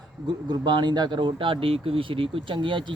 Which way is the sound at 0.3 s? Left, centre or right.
Right.